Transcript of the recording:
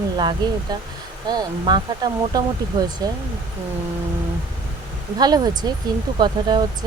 লাগে এটা। হ্যাঁ, মাখাটা মোটামুটি হয়েছে, ভালো হয়েছে, কিন্তু কথাটা হচ্ছে।